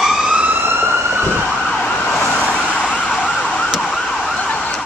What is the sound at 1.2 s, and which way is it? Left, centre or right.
Emergency vehicle, right.